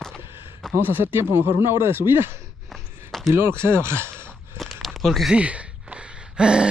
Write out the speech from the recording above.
Vamos a hacer tiempo mejor, una hora de subida y luego lo que sea de bajada. Porque sí.